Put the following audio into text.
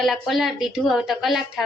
કલાક પલાળી દીધું, હવે તો કલાક.